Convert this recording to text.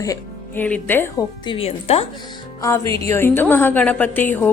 ಹೇಳಿದ್ದೆ ಹೋಗ್ತೀವಿ ಅಂತ. ಆ ವಿಡಿಯೋ ಇದು. ಮಹಾಗಣಪತಿ.